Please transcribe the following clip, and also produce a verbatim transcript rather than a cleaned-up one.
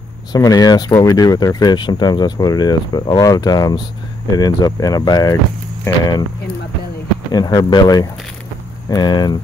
Somebody asked what we do with our fish. Sometimes that's what it is, but a lot of times it ends up in a bag and in my belly. In her belly, and